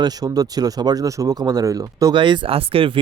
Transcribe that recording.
অনেক সুন্দর ছিল। সবার জন্য শুভকামনা রইল। তো গাইজ, আজকের।